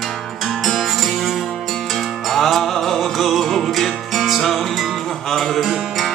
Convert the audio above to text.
I'll go get some holler.